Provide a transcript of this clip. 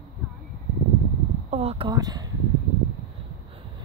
Oh God.